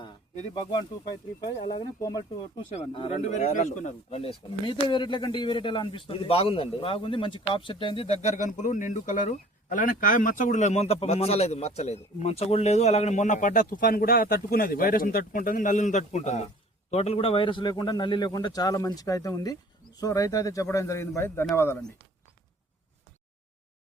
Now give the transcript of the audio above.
ఇది భగవాన్ 2535, అలాగనే కోమల్ 227, రెండు వెరైటీలు వేసుకున్నారు. రెండు వేసుకున్నాం. మిగతా వెరైటీల కంటే ఈ వెరైటీ ఎలా అనిపిస్తుంది? ఇది బాగుందండి. బాగుంది, మంచి కాప్ సెట్ అయింది, దగ్గర కనుపులు, నిండు కలరు, అలానే కాయ మచ్చ కూడా లేదు. మొన్న మచ్చలేదు, మచ్చలేదు. మచ్చ కూడా లేదు. అలాగే మొన్న పడ్డ తుఫాన్ కూడా తట్టుకున్నది, వైరస్ ని తట్టుకుంటుంది, నల్లిని తట్టుకుంటుంది. తోటలు కూడా వైరస్ లేకుండా, నల్లి లేకుండా చాలా మంచిగా అయితే ఉంది. సో రైతు అయితే చెప్పడం జరిగింది బాయ్. ధన్యవాదాలండి.